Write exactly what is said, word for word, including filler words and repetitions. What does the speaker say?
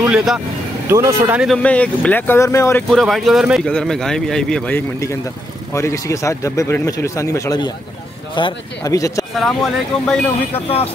लेता। दोनों सुडानी दुम में, एक ब्लैक कलर में और एक पूरे वाइट कलर में। कलर में गाय भी आई हुई है भाई एक मंडी के अंदर, और एक इसी के साथ डब्बे प्रिंट में चोलिस्तानी बछड़ा भी है। खैर अभी जच्चा। अस्सलाम वालेकुम भाई, मैं उम्मीद करता हूँ आप।